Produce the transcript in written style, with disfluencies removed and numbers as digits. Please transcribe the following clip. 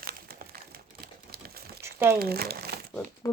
Küçükten yeni.